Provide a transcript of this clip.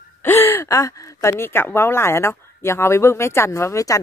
อ่ะ ตอนนี้กะเว้าหลายแล้วเนาะ เดี๋ยวเฮาไปเบิ่งแม่จันว่าแม่จัน